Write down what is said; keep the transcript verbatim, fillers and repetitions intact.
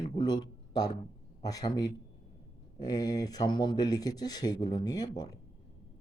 গুলো তার আসামির সম্বন্ধে লিখেছে সেইগুলো নিয়ে বলে।